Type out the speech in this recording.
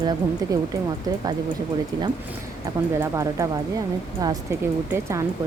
ঘুম থেকে উঠে মাত্রই কাজে বসে পড়েছিলাম। এখন বেলা 12টা বাজে। আমি কাজ থেকে উঠে চান করে।